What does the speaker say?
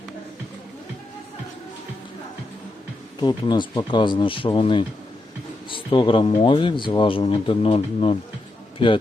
Тут у нас показано, що вони 100 грамові, зважування до 0,05.